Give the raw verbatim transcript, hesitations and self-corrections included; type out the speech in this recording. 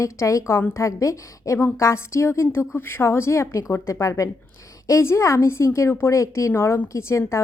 অনেকটাই কম থাকবে এবং কাজটিও কিন্তু খুব সহজেই আপনি করতে পারবেন। এই যে আমি সিঙ্কের উপরে একটি নরম কিচেন।